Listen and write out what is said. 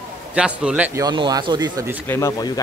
Just to let you all know, so this is a disclaimer for you guys.